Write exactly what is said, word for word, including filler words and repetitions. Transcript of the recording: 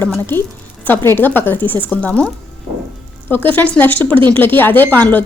మనకి సపరేట్గా పక్కకు తీసేసుకుందాము. Okay friends, next ఇప్పుడు దీంట్లోకి అదే పాన్లో.